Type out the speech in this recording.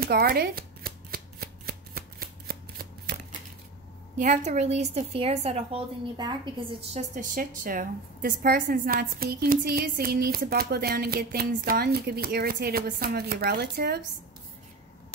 Guarded. You have to release the fears that are holding you back because it's just a shit show. This person's not speaking to you, so you need to buckle down and get things done. You could be irritated with some of your relatives.